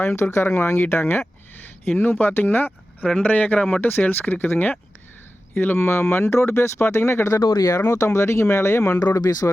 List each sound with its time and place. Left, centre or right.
0.0 s speech: left
3.0 s speech: centre
3.2 s speech: left
9.2 s speech: left